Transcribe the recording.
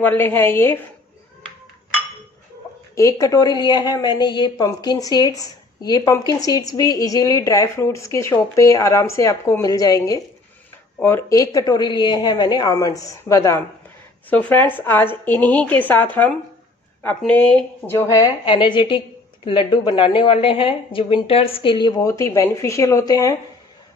वाले हैं। ये एक कटोरी लिया है मैंने ये पंपकिन सीड्स। ये पंपकिन सीड्स भी easily dry fruits के शॉप पे आराम से आपको मिल जाएंगे। और एक कटोरी लिए हैं मैंने आमंड्स, बादाम। सो फ्रेंड्स, आज इन्हीं के साथ हम अपने जो है एनर्जेटिक लड्डू बनाने वाले हैं, जो विंटर्स के लिए बहुत ही बेनिफिशियल होते हैं।